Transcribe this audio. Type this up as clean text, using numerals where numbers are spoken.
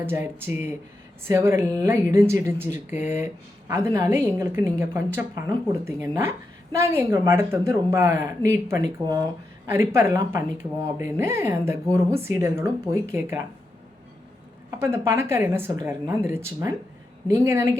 ஆயிடுச்சு, செவரெல்லாம் இடிஞ்சு இடிஞ்சிருக்கு. அதனால எங்களுக்கு நீங்கள் கொஞ்சம் பணம் கொடுத்தீங்கன்னா நாங்கள் எங்கள் மடத்தை வந்து ரொம்ப நீட் பண்ணிக்குவோம், ரிப்பேரெல்லாம் பண்ணிக்குவோம் அப்படின்னு அந்த குருவும் சீடர்களும் போய் கேட்குறாங்க. அப்போ அந்த பணக்காரர் என்ன சொல்கிறாருன்னா, அந்த ரிச்மேன், நீங்கள் நினைக்கிற